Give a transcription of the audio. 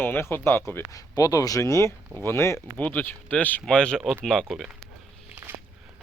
У них однакові. По довжині вони будуть теж майже однакові.